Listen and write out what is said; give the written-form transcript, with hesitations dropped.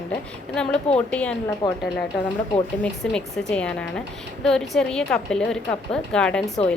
ഇത് നമ്മൾ പോട്ട് ചെയ്യാനുള്ള പോട്ടല്ല കേട്ടോ, നമ്മൾ പോട്ട് മിക്സ് ചെയ്യാനാണ്. ഇതൊരു ചെറിയ കപ്പിൽ ഒരു cup garden soil.